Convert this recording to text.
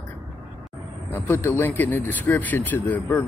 I'll put the link in the description to the